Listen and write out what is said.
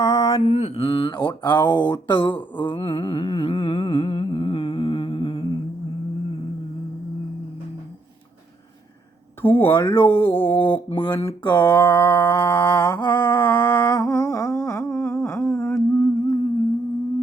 น อดเอาเต๊อะ ทั่วโลกเหมือนกั๋น